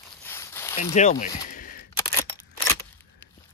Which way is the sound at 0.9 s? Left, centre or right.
Centre.